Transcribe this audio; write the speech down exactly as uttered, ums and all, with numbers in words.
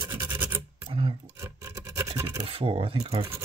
When I did it before, I think I've